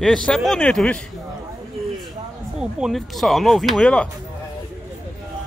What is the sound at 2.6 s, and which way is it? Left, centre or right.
Speech, centre.